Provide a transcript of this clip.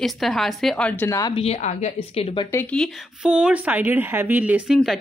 इस तरह से। और जनाब ये आ गया इसके दुपट्टे की 4 sided heavy lacing.